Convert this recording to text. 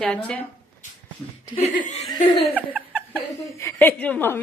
আছে। এই যে মামি।